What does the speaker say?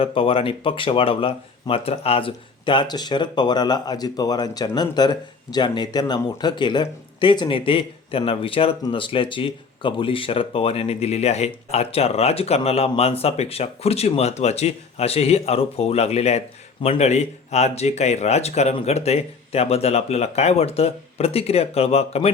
पवारांनी पक्ष वाढवला, मात्र आज त्याच शरद पवाराला अजित पवारांच्या नंतर ज्या नेत्यांना मोठं केलं तेच नेते त्यांना विचारत नसल्याची कबुली शरद पवार यांनी दिलेली आहे. आजच्या राजकारणाला माणसापेक्षा खुर्ची महत्त्वाची असेही आरोप होऊ लागलेले आहेत. मंडळी, आज जे काही राजकारण घडतंय त्याबद्दल आपल्याला काय वाटतं? प्रतिक्रिया कळवा कमेंट.